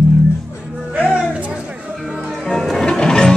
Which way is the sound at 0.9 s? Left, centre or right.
Right.